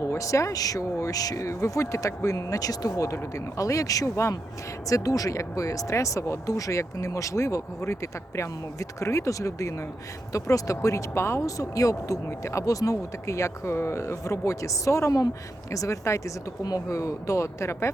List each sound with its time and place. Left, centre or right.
0.0 s speech: left